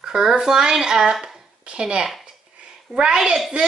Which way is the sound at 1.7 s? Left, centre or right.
Centre.